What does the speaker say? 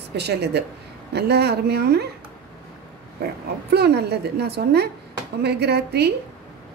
Special இது. நல்ல அருமையான, அவ்வளோ நல்லது. நான் சொன்னேன் ஒமேகா 3.